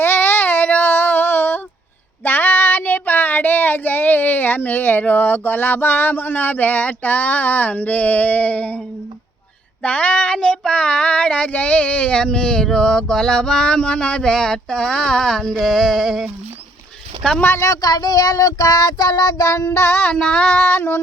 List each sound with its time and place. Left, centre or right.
0.0 s child singing: left
9.8 s speech: left
10.7 s a sound: centre
17.2 s a sound: centre
17.6 s child singing: left
19.5 s child singing: left
20.0 s a sound: centre
20.5 s speech: centre
20.7 s female singing: left